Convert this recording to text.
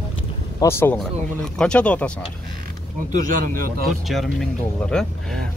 Ассалому алейкум. Канча деп атасыңар? 14,5 деп атабыз. 14,5 миң доллар, э?